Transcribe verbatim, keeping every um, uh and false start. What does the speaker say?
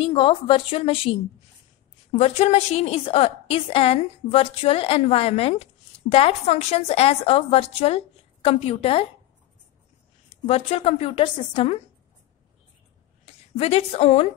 Of virtual machine. Virtual machine is a is an virtual environment that functions as a virtual computer virtual computer system with its own.